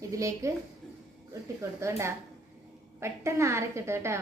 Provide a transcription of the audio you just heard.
ഇതിലേക്ക് ഇട്ടിക്കൊടുത്തു കണ്ടാ, പെട്ടെന്ന് ആറി കിട്ടും കേട്ടോ.